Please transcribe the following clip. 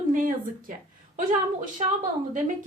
Ne yazık ki. Hocam bu ışığa bağımlı demek ki.